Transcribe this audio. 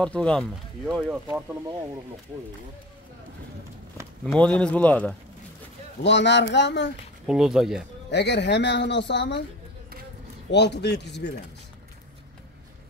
Tortilganmi? Yo'q, tortilmagan, urug'liq qo'y. Nima deymiz bularda? Bular narximi? Pulida gap. Agar hammasini olsami, 6da yetkazib beramiz.